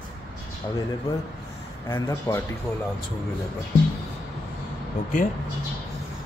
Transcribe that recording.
Available and the party hall also available. Okay.